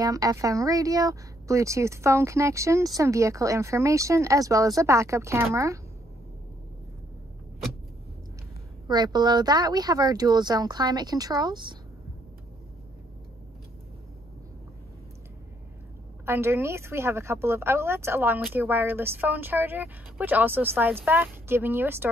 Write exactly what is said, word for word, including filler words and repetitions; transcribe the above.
M F M radio, Bluetooth phone connection, some vehicle information, as well as a backup camera. Right below that, we have our dual zone climate controls. Underneath, we have a couple of outlets along with your wireless phone charger, which also slides back, giving you a storage.